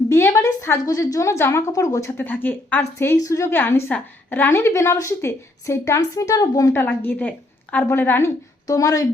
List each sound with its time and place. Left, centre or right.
0.1 s a woman's voice: left
2.2 s a woman's voice: left
3.2 s speech: left
3.5 s a woman's voice: left
6.8 s a woman's voice: centre
8.6 s speech: left